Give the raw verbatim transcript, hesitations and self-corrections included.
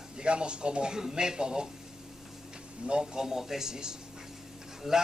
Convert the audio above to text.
Digamos como método, no como tesis, la